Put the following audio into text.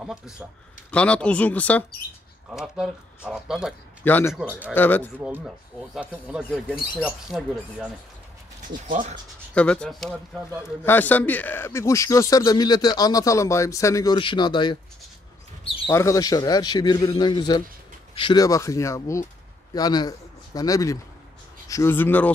Ama kısa. Kanat uzun kısa. Kanatlar da Yani, küçük olacak. Yani evet. Uzun olmuyor. O zaten ona göre genişle yapısına göredir yani. Ufak. Evet. Ben sana bir tane daha örnek Ha sen bir kuş göster de millete anlatalım bayım senin görüşünü adayı. Arkadaşlar her şey birbirinden güzel. Şuraya bakın ya, bu yani ben ne bileyim. Şu üzümler.